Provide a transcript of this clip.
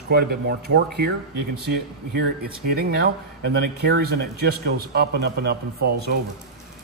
Quite a bit more torque here. You can see it here, it's hitting now, and then it carries and it just goes up and up and up and falls over.